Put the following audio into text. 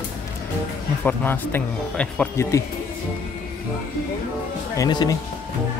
Ini Ford Mustang, Ford GT. Ini sini.